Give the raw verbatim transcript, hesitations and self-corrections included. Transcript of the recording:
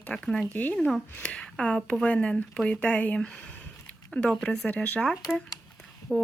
Так надійно, повинен, по ідеї, добре заряджати.